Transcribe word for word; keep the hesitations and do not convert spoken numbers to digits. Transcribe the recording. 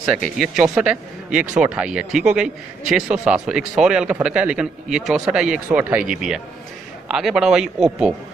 के ये चौंसठ है, ये एक सौ अट्ठाईस है, ठीक हो गई। छः सौ सात सौ, एक सौ रियाल का फ़र्क है, लेकिन ये चौंसठ है, ये एक सौ अट्ठाईस जी बी है। आगे बढ़ा भाई ओप्पो।